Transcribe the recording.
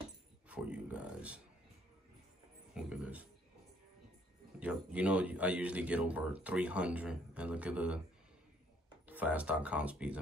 for you guys. Look at this. Yep, you know, I usually get over 300, and look at the fast.com speeds.